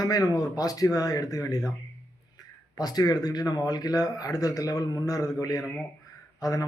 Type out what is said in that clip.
எல்லாமே நம்ம ஒரு பாசிட்டிவாக எடுத்துக்க வேண்டியதுதான். பாசிட்டிவாக எடுத்துக்கிட்டு நம்ம வாழ்க்கையில் அடுத்தடுத்த லெவல் முன்னேறதுக்கு வழி என்னமோ அதை நம்ம.